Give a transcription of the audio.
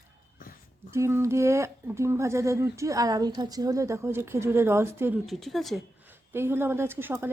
ডিম দিয়ে, ডিম ভাজা দিয়ে রুটি, আর আমি খাচ্ছি হলো দেখো যে খেজুরের রস দিয়ে রুটি, ঠিক আছে? তো এই হলো আমাদের আজকে সকালে।